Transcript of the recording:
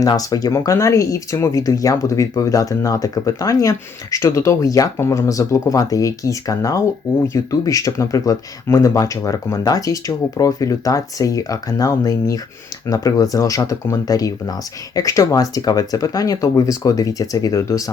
На своєму каналі, і в цьому відео я буду відповідати на таке питання щодо того, як ми можемо заблокувати якийсь канал у Ютубі, щоб, наприклад, ми не бачили рекомендацій з цього профілю, та цей канал не міг, наприклад, залишати коментарі в нас. Якщо вас цікавить це питання, то обов'язково дивіться це відео до самого.